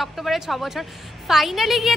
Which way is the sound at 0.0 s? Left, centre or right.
Centre.